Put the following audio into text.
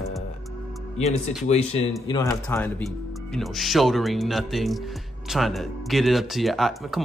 You're in a situation, you don't have time to be, you know, shouldering nothing, trying to get it up to your eye. Come